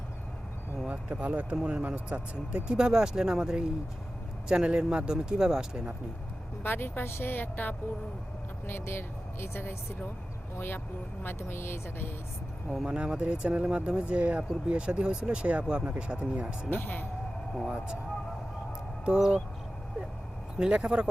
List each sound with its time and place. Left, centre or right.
0.9 s speech: centre
6.6 s a woman's voice: left
11.3 s speech: left
12.8 s speech: centre
16.6 s a woman's voice: left
17.7 s speech: centre
19.0 s speech: centre
20.6 s speech: centre